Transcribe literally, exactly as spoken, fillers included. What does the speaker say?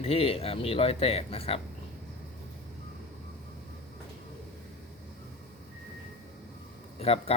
ที่มีรอยแตกนะครับ ครับ